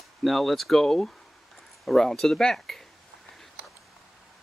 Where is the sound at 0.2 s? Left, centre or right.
Centre.